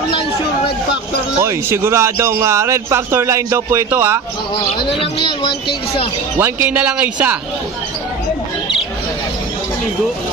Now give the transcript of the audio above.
Line sure, red factor line. Oy, siguradong red factor line daw po ito ha. Oo, ano lang yan, 1K isa. 1K na lang ang isa.